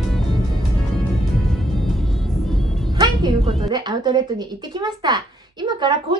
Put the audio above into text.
はい、ということでアウトレットに行ってきました。今から購